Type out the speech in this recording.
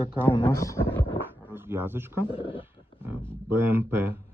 Така у нас розв'язочка БМП.